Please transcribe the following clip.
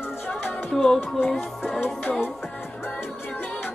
The vocals also.